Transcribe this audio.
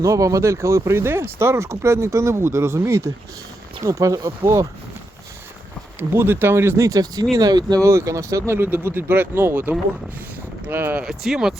Нова модель, коли прийде, стару ж купляти ніхто не буде, розумієте? Ну, буде там різниця в ціні навіть невелика, але все одно люди будуть брати нову. Тому тема.